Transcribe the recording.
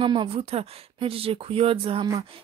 Amavuta mpejeje kuyoza hama.